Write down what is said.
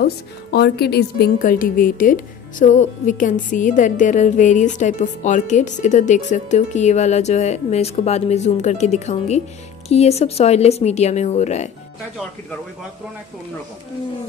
Orchid is being cultivated. So we can see that there are various type of orchids. इधर देख सकते हो कि ये वाला जो है, मैं इसको बाद में जूम करके दिखाऊंगी कि ये सब सॉइललेस मीडिया में हो रहा है। ওটা হচ্ছে অর্কিড ঘর, ওই ঘরের তুলনায় একটু অন্যরকম।